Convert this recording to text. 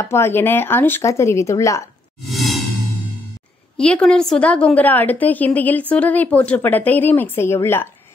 அப்பா என அனுஷ்கா தெரிவித்துள்ளார். இயக்குநர் சுதா கொங்கரா அடுத்து ஹிந்தியில் சுரரை போற்று படத்தை ரீமேக் செய்யவுள்ளார்.